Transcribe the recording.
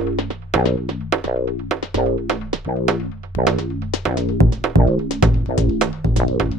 (no speech)